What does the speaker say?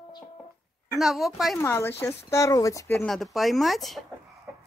Одного поймала. Сейчас второго теперь надо поймать.